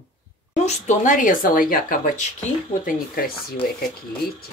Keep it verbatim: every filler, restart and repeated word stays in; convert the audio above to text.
Ну что, нарезала я кабачки. Вот они красивые какие, видите?